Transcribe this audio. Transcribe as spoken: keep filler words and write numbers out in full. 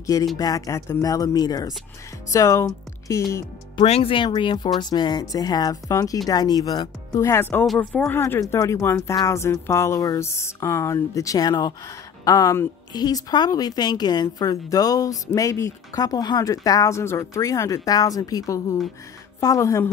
Getting back at the Millimeters. So he brings in reinforcement to have Funky Dineva, who has over four hundred thirty-one thousand followers on the channel. Um, he's probably thinking for those maybe couple hundred thousands or three hundred thousand people who follow him,